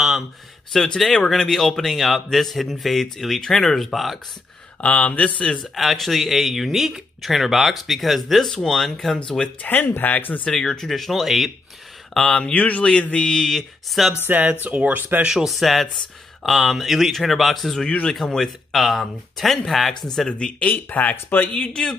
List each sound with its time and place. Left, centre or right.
0.8 s speech: centre
4.8 s speech: left
5.8 s speech: centre
9.6 s speech: left
10.4 s speech: centre
12.4 s speech: left
13.3 s speech: centre
14.2 s speech: right
15.0 s speech: right
15.4 s speech: centre
19.9 s speech: centre
20.7 s speech: left